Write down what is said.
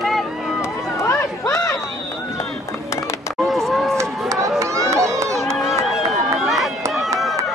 Push, push!